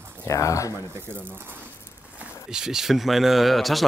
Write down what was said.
Ja. Meine Decke dann noch. Ich finde meine Taschenlampe.